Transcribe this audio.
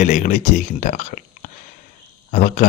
வேலைகளை செய்கின்றார்கள். அதற்கான.